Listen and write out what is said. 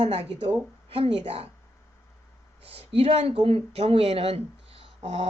나타나기도 합니다. 이러한 경우에는